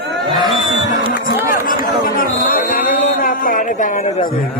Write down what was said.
Masih melakukan sempurna kepada Tangane lu napa ini tangane tapi?